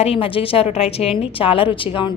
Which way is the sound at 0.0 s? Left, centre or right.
Left.